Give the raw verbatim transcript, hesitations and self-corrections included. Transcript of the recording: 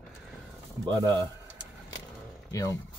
But, uh, you know,